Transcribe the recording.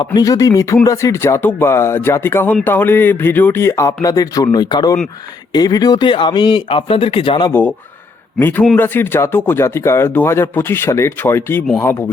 আপনি যদি মিথুন রাশির জাতক বা জাতিকা হন তাহলে ভিডিওটি আপনাদের জন্যই, কারণ এই ভিডিওতে আমি আপনাদেরকে জানাবো মিথুন রাশির জাতক ও জাতিকার 2025 সালের 6টি।